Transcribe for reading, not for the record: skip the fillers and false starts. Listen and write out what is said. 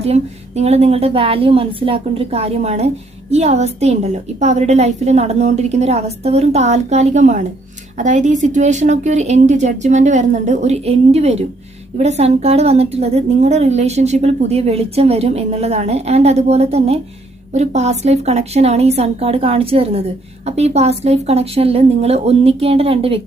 നിങ്ങൾ നിങ്ങളുടെ വാല്യൂ മനസ്സിലാക്കേണ്ട ഒരു കാര്യമാണ്. ഈ അവസ്ഥയുണ്ടല്ലോ, ഇപ്പൊ അവരുടെ ലൈഫിൽ നടന്നുകൊണ്ടിരിക്കുന്ന ഒരു അവസ്ഥ വെറും താൽക്കാലികമാണ്. അതായത് ഈ സിറ്റുവേഷനൊക്കെ ഒരു എൻഡ്, ജഡ്ജ്മെന്റ് വരുന്നുണ്ട്, ഒരു എൻഡ് വരും. ഇവിടെ സൺ കാർഡ് വന്നിട്ടുള്ളത് നിങ്ങളുടെ റിലേഷൻഷിപ്പിൽ പുതിയ വെളിച്ചം വരും എന്നുള്ളതാണ്. ആൻഡ് അതുപോലെ തന്നെ ഒരു പാസ്റ്റ് ലൈഫ് കണക്ഷനാണ് ഈ സൺ കാർഡ് കാണിച്ചു തരുന്നത്. അപ്പൊ ഈ പാസ്റ്റ് ലൈഫ് കണക്ഷനിൽ നിങ്ങൾ ഒന്നിക്കേണ്ട രണ്ട് വ്യക്തി.